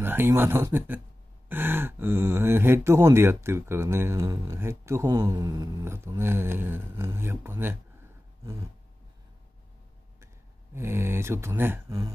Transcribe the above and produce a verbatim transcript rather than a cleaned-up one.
今のね。うん、ヘッドホンでやってるからね。うん、ヘッドホンだとね、うん、やっぱね、うん、えー、ちょっとね、うん。